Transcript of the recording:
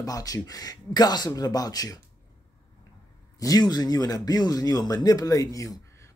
About you, gossiping about you, using you and abusing you and manipulating you.